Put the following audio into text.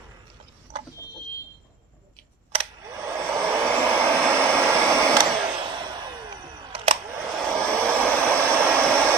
(no speech)